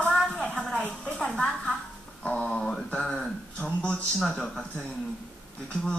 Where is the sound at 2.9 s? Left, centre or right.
Centre.